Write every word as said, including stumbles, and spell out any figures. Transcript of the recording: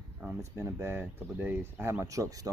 Um, it's been a bad couple of days. I had my truck stolen.